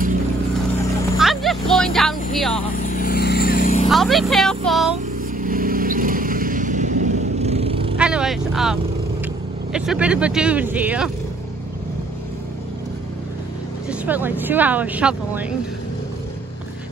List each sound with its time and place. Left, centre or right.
1.1 s vehicle: centre
2.7 s vehicle: left
3.9 s speech: centre
5.4 s vehicle: right
8.0 s speech: centre
13.8 s speech: centre